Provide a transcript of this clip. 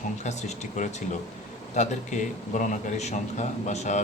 সংখ্যা সৃষ্টি করেছিল, তাদেরকে গণনাকারী সংখ্যা বা।